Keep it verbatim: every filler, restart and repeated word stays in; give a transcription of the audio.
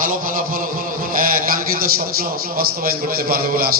ভালো ফলাফল, কাঙ্ক্ষিত স্বপ্ন বাস্তবায়ন করতে পারবে বলে আশা।